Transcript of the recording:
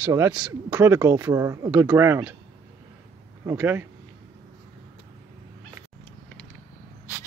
So that's critical for a good ground. Okay.